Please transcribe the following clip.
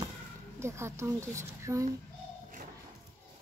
दिखाता हूँ दूसरा ड्राइंग।